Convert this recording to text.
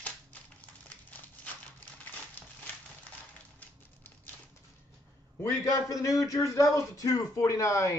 We got for the New Jersey Devils, the 249,